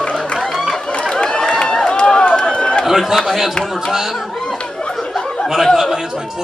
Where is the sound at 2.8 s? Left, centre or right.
Centre.